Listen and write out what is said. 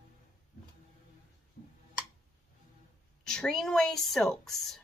Treenway Silks.